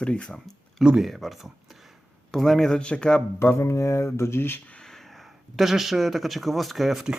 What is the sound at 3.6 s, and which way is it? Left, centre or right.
Speech, left.